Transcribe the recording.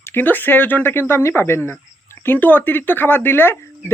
কিন্তু সেই ওজনটা কিন্তু আপনি পাবেন না। কিন্তু অতিরিক্ত খাবার দিলে।